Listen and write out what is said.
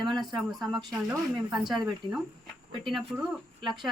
మన సమక్షంలో మేము పంచాయతీ పెట్టినప్పుడు 1,00,000.